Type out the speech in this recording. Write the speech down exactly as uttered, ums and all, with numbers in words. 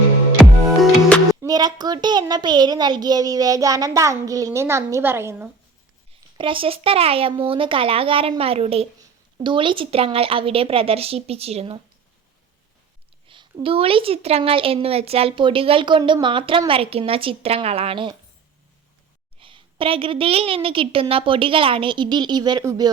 നിറക്കൂട്ട് എന്ന പേര് നൽകിയ വിവേകാനന്ദ അങ്കിളിന് നന്ദി പറയുന്നു. പ്രശസ്തരായ മൂന്ന് കലാകാരന്മാരുടെ ധൂളിച്ചിത്രങ്ങൾ അവിടെ പ്രദർശിപ്പിച്ചിരുന്നു. ധൂളിച്ചിത്രങ്ങൾ എന്നുവെച്ചാൽ പൊടികൾ കൊണ്ട് മാത്രം വരയ്ക്കുന്ന ചിത്രങ്ങളാണ്. പ്രകൃതിയിൽ നിന്ന് കിട്ടുന്ന പൊടികളാണ് ഇതിൽ ഇവർ ഉപയോഗിക്കുന്നത്.